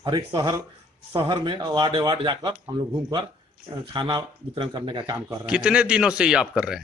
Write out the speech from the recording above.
हर एक शहर शहर में वार्ड वार्ड जाकर हम लोग घूमकर खाना वितरण करने का काम कर रहे हैं। कितने दिनों से ये आप कर रहे हैं?